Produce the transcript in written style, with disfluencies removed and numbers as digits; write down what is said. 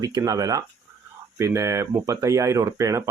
ചോദിക്കുന്ന വില പിന്നെ 35,000 ഉറുപ്പ്യാണ്.